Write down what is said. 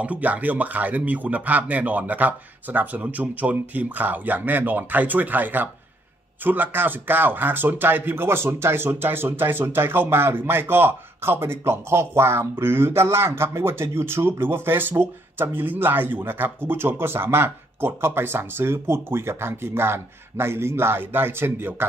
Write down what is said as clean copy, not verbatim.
ทุกอย่างที่เอามาขายนั้นมีคุณภาพแน่นอนนะครับ สนับสนุนชุมชนทีมข่าวอย่างแน่นอนไทยช่วยไทยครับ ชุดละ 99 หากสนใจพิมพ์คำว่าสนใจสนใจสนใจสนใจเข้ามา หรือไม่ก็เข้าไปในกล่องข้อความหรือด้านล่างครับ ไม่ว่าจะ YouTube หรือว่า Facebook จะมีลิงก์ไลน์อยู่นะครับ คุณผู้ชมก็สามารถกดเข้าไปสั่งซื้อพูดคุยกับทางทีมงานในลิงก์ไลน์ได้เช่นเดียวกัน